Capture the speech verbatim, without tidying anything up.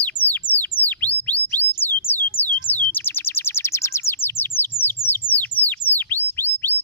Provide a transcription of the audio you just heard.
(no speech)